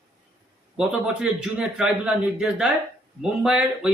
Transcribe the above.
গত বছরের জুনে ট্রাইব্যুনাল নির্দেশ দেয় মুম্বাইয়ের ওই